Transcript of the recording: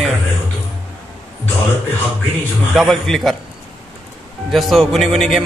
कर रहे हो तुम? दौलत पे हक भी नहीं जमा। डबल क्लिकर जस्तो कुनै कुनै गेम।